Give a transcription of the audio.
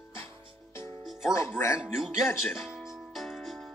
For a brand new gadget.